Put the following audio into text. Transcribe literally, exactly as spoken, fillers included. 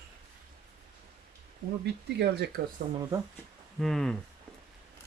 Onu bitti, gelecek Kastamonu'da. Hmm.